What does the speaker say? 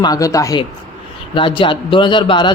मागत आहेत. राज्यात 2012.